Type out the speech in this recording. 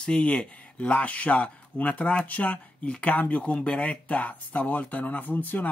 Seye lascia una traccia, il cambio con Beretta stavolta non ha funzionato.